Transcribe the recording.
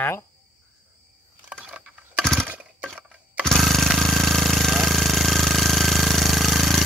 Đấy.